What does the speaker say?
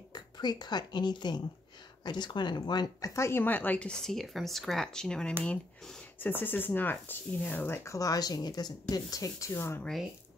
Pre-cut anything. I just want to, I thought you might like to see it from scratch, you know what I mean? Since this is not, you know, like collaging, it didn't take too long, right?